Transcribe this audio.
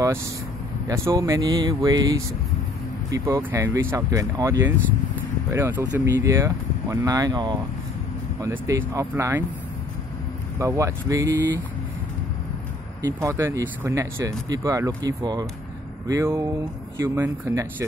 Because there are so many ways people can reach out to an audience, whether on social media, online, or on the stage offline. But what's really important is connection. People are looking for real human connection.